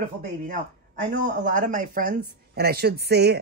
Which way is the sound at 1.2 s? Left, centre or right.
Right.